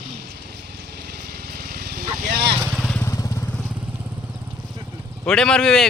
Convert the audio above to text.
उडे मार विवेक.